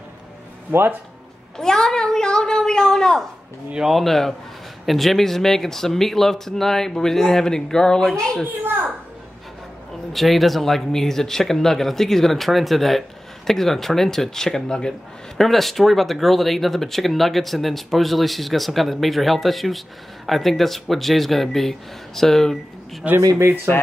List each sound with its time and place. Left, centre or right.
0.7 s speech: right
1.6 s speech: centre
10.1 s speech: centre
23.0 s speech: right
23.4 s speech: right